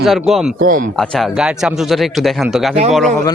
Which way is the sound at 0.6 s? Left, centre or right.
Right.